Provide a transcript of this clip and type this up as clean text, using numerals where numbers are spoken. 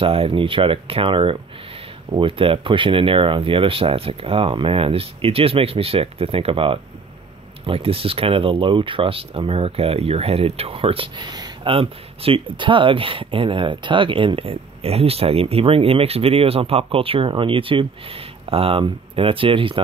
Side, and you try to counter it with pushing an arrow on the other side. It's like, oh man, it just makes me sick to think about. Like, this is kind of the low trust America you're headed towards. So Tugg and who's Tugg? He makes videos on pop culture on YouTube, and that's it. He's not.